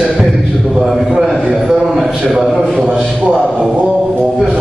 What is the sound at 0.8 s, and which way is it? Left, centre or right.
A man's voice, centre.